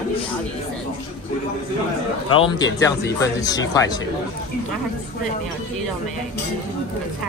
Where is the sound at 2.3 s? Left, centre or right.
Centre.